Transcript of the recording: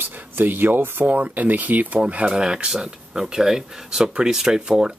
The yo form and the he form have an accent. Okay, so pretty straightforward.